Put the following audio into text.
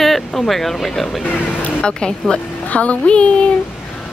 Oh my god, oh my god, oh my god. Okay, look, Halloween.